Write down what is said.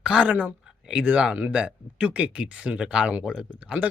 காரணம் இதுதான், இந்த 2K கிட்ஸுன்ற காலம் போல இருக்குது. அந்த.